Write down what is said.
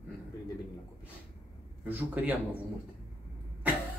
Prinde bine la copii. Jucării am avut multe.